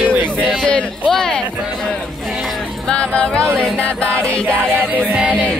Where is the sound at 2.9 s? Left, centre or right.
Left.